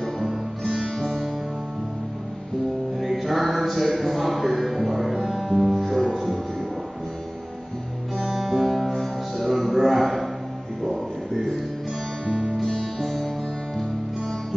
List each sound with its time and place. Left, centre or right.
0.9 s music: centre
3.0 s music: centre
8.2 s music: centre
8.6 s music: centre
13.0 s music: centre